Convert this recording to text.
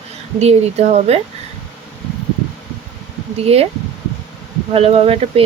দিয়ে দিতে হবে। দিয়ে ভালোভাবে একটা।